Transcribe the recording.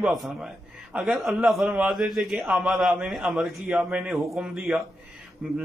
बात फरमाया। अगर अल्लाह फरमा देते कि अमरा, मैंने अमर किया, मैंने हुक्म दिया।